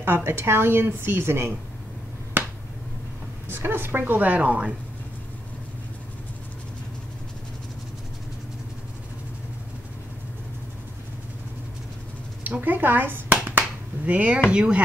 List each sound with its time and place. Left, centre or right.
0.0 s a woman's voice: right
2.4 s finger snapping: right
3.4 s a woman's voice: right
12.4 s finger snapping: right
14.5 s speech: centre